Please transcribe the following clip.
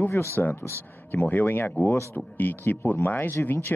Silvio Santos, que morreu em agosto e que por mais de 20